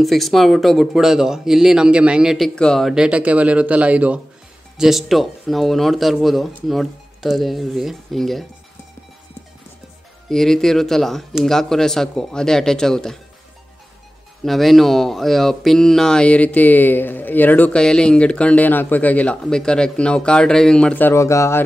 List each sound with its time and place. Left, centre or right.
0.0 s speech: centre
10.3 s speech: centre
14.4 s speech: centre